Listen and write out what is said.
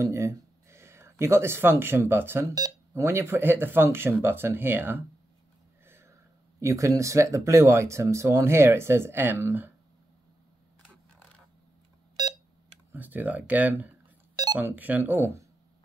Wouldn't you? You've got this function button, and when you hit the function button here, you can select the blue item. So on here it says M. Let's do that again. Function. Oh.